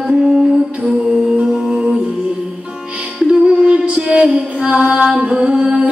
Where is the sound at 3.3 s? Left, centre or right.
Right.